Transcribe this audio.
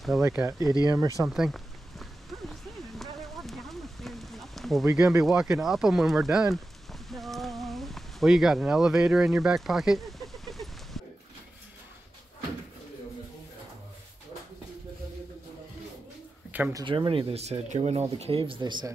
Is that like an idiom or something? I'm just saying, I'd rather walk down the stairs than up them. Well, we're going to be walking up them when we're done. No. Well, you got an elevator in your back pocket? Come to Germany, they said. Go in all the caves, they said.